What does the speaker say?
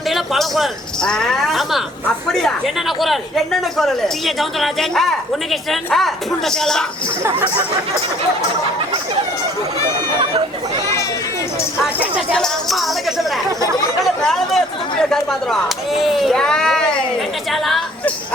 பல குரல். ஆமா. அப்படியா? என்னென்ன குரல்? என்னென்ன குரல்? பி.ஏ. சவுந்தரராஜன், உன்னிகிருஷ்ணன், புண்டசாலா. கெண்டசாலா. அம்மா, அதை கஷ்டப்பட. மேலவே வச்சு துப்பிய கார் பாத்துருவா. ஏய். கெண்டசாலா.